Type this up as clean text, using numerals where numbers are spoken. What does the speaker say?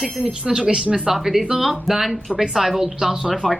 Gerçekten ikisine çok eşit mesafedeyiz ama ben köpek sahibi olduktan sonra fark